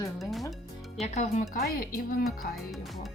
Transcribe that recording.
Живлення, яка вмикає і вимикає його.